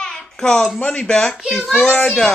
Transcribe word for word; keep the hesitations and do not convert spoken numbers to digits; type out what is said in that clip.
Called Money Back Before I Die.